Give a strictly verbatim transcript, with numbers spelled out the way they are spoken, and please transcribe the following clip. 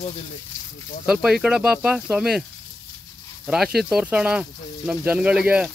ಸ್ವಲ್ಪ ಈ ಕಡೆ ಬಾಪ ಸ್ವಾಮಿ, ರಾಶಿ ತೋರ್ಸೋಣ ನಮ್ಮ ಜನಗಳಿಗೆ.